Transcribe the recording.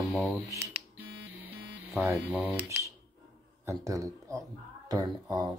Modes, 5 modes, until it turn off.